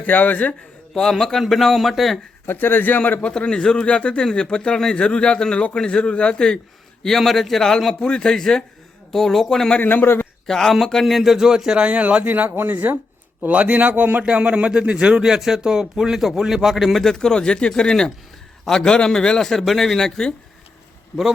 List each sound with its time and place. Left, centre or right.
0.0 s speech: left
0.9 s speech: centre
2.5 s speech: left
3.2 s a man's voice: centre
9.6 s a man's voice: left
9.9 s a man's voice: left
10.4 s a man's voice: centre
11.0 s speech: centre
11.8 s speech: right
13.5 s speech: right
14.3 s speech: right; by 17.0 s centre
17.0 s a man's voice: centre